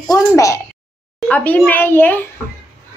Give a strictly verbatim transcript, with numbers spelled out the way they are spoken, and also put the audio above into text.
Cucumber. अभी मैं ये।